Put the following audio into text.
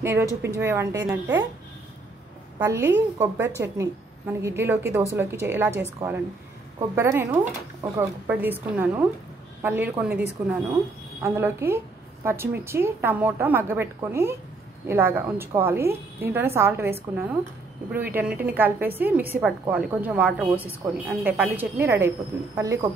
నేను ఈరోజు చూపించబోయే వంట ఏంటంటే పల్లి కొబ్బరి చట్నీ. మనకి ఇడ్లీలోకి దోశలోకి ఎలా చేసుకోవాలని. కొబ్బరి నేను ఒక గుప్పెడు తీసుకున్నాను, పల్లీలు కొన్ని తీసుకున్నాను. అందులోకి పచ్చిమిర్చి, టమోటా మగ్గబెట్టుకొని ఇలాగా ఉంచుకోవాలి. దీంట్లోనే సాల్ట్ వేసుకున్నాను. ఇప్పుడు వీటన్నిటిని కలిపేసి మిక్సీ పట్టుకోవాలి, కొంచెం వాటర్ పోసేసుకొని. అంతే, పల్లి చట్నీ రెడీ అయిపోతుంది. పల్లి కొబ్బరి.